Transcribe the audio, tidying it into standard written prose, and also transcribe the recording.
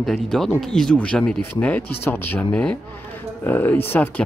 Dalida, donc ils ouvrent jamais les fenêtres, ils sortent jamais, ils savent qu'il n'y a